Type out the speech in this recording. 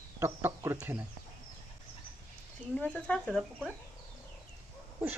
টক টক করে খেয়ে নেয়। চিংড়ি মাছের ছাড়ছে দা পুকুরে? ওই।